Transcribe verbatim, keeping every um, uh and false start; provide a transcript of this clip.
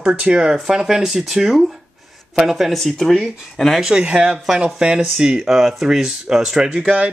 Upper tier are Final Fantasy two, Final Fantasy three, and I actually have Final Fantasy uh, three's uh, strategy guide.